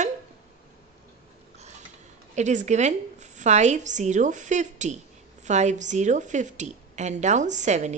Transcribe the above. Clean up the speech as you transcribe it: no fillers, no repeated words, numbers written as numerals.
It is given 5 0 50, 5 0 50 and down 7.